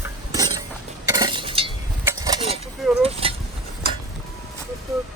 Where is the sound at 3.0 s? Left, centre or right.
Right.